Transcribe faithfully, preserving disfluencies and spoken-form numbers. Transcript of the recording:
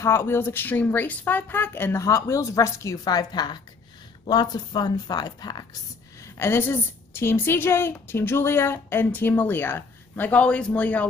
Hot Wheels Extreme Race five pack and the Hot Wheels Rescue five pack. Lots of fun five packs. And this is Team C J, Team Julia, and Team Malia. Like always, Malia